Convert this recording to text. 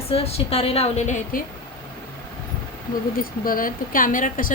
असं शितारे लावलेले आहेत हे. बघू दिस बघा तो कॅमेरा कशा.